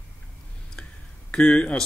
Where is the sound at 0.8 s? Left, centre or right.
Centre.